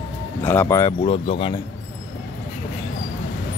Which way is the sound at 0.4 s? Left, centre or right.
Centre.